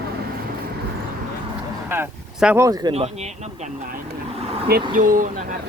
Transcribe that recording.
ช่างพงสิขึ้นบ่ เนาะแงะน้ำกันหลาย เฮ็ดอยู่นะครับ